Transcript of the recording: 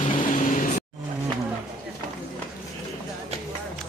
(no speech)